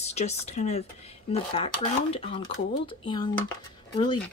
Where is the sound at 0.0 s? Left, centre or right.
Left.